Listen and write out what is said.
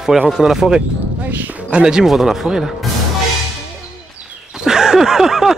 Faut aller rentrer dans la forêt. Ah, Nadim, on va dans la forêt là.